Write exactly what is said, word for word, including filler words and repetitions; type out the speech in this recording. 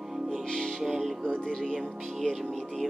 E scelgo di riempirmi di.